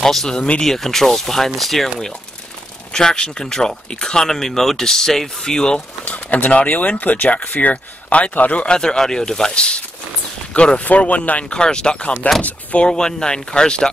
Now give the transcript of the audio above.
Also the media controls behind the steering wheel. Traction control, economy mode to save fuel, and an audio input jack for your iPod or other audio device. Go to 419cars.com, that's 419cars.com.